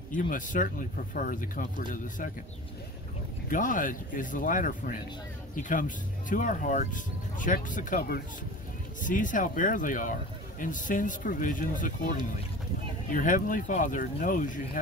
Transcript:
You must certainly prefer the comfort of the second. God is the latter friend. He comes to our hearts, checks the cupboards, sees how bare they are, and sends provisions accordingly. Your Heavenly Father knows you have.